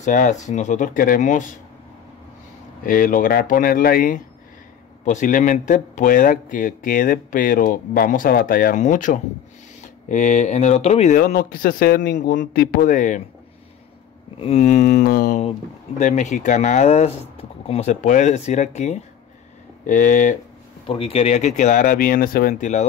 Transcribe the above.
O sea, si nosotros queremos lograr ponerla ahí, posiblemente pueda que quede, pero vamos a batallar mucho. En el otro video no quise hacer ningún tipo de mexicanadas, como se puede decir aquí, porque quería que quedara bien ese ventilador.